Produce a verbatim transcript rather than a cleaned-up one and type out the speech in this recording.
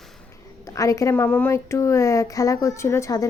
আর এখানে মামামা একটু খেলা করছিল ছাদের।